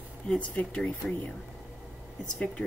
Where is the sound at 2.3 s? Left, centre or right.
Left.